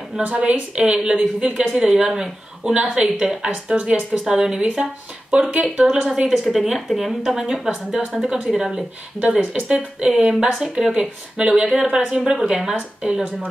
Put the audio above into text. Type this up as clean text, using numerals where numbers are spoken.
No sabéis lo difícil que ha sido llevarme un aceite a estos días que he estado en Ibiza, porque todos los aceites que tenía tenían un tamaño bastante, bastante considerable. Entonces, este envase creo que me lo voy a quedar para siempre, porque además los de